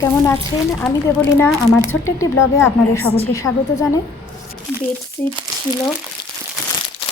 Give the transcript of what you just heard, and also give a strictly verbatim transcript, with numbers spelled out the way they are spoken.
কেমন আছেন? আমি দেবলীনা, আমার ছোট্ট একটি ব্লগে আপনাদের সকলকে স্বাগত জানাই। বেডশিট ছিল।